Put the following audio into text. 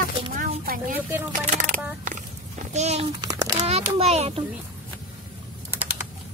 Aku mau umpannya. Tunjukin umpannya apa? Oke. Nah, tuh ya tuh.